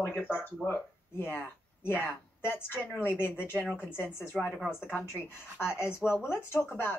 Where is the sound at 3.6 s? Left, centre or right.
Centre.